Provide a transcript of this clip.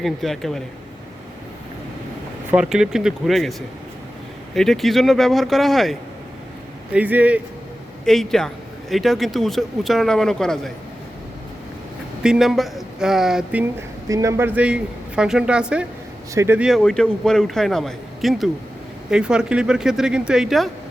কিন্তু একেবারে ফরক্লিফট কিন্তু ঘুরে গেছে। এইটা কী জন্য ব্যবহার করা হয়? এই যে এইটাও কিন্তু উঁচানো নামানো করা যায়। তিন নাম্বার যেই ফাংশনটা আছে সেটা দিয়ে ওইটা উপরে উঠায় নামায়, কিন্তু এই ফরক্লিফটের ক্ষেত্রে কিন্তু এইটা।